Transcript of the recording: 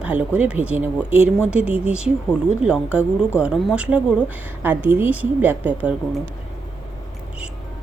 ভালো করে ভেজে নেব। এর মধ্যে দিয়ে দিয়েছি হলুদ, লঙ্কা গুঁড়ো, গরম মশলা গুঁড়ো আর দিয়ে দিয়েছি ব্ল্যাক পেপার গুঁড়ো।